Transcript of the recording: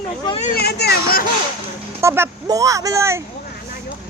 หนูก็ไม่เรียนแต่ว่า ตบแบบโบ๊ะไปเลย